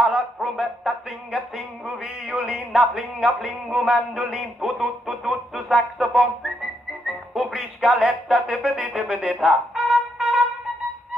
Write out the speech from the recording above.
Alla trombetta, zinga, zingu, violina, plinga, plingu, mandolin, tu, tu, tu, tu, tu, saxophone. U friscaletta, tippiti, tippiti, ta.